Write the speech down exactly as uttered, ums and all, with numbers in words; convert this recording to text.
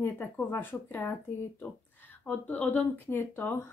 Takú vašu kreativitu. Od, odomkne to,